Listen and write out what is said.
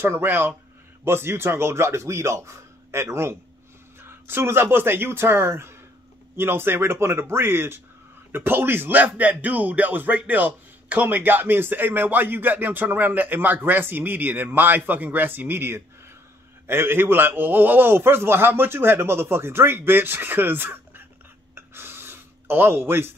Turn around, bust a U-turn, go drop this weed off at the room. Soon as I bust that U-turn, you know what I'm saying, right up under the bridge, the police left that dude that was right there, come and got me and said, hey man, why you got them turn around in my grassy median, in my fucking grassy median? And he was like, whoa, whoa, whoa, whoa. First of all, how much you had to motherfucking drink, bitch? Because, oh, I was wasted.